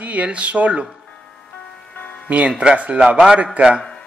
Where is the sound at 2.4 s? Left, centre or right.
Right.